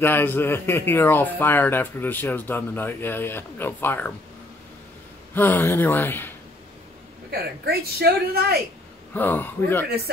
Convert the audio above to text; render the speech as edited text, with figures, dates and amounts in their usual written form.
Guys, you're all fired after the show's done tonight. Yeah, I'm going to fire them. Anyway. We got a great show tonight. Oh, we got.